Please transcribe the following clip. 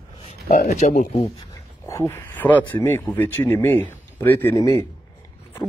Aici, mă, cu frații mei, cu vecinii mei, prietenii mei.